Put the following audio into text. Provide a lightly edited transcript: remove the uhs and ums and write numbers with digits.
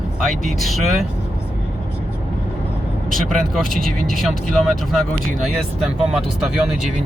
ID3 przy prędkości 90 km na godzinę. Jest tempomat ustawiony.